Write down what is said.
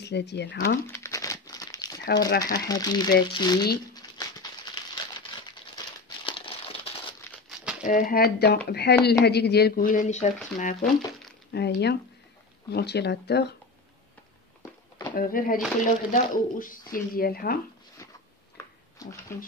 ديالها. بالصحة والراحة حبيباتي. هذا بحال هذيك ديال الكويله اللي شاركت معكم، ها هي ventilateur، غير هذه كل وحده و style ديالها.